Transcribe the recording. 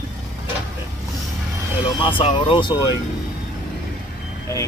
De lo más sabroso en